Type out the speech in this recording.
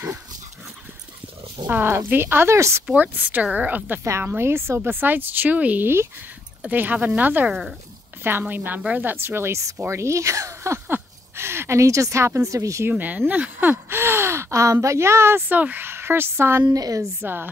The other sportster of the family, so besides Chewy, they have another family member that's really sporty. And he just happens to be human. But yeah, so her son is